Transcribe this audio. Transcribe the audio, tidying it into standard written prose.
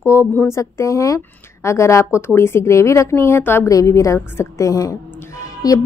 को भून सकते हैं। अगर आपको थोड़ी सी ग्रेवी रखनी है तो आप ग्रेवी भी रख सकते हैं। ये।